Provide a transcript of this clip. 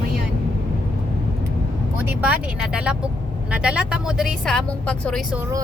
Ayan. O di ba di nadala ta mo diri sa among pagsuroy-suroy.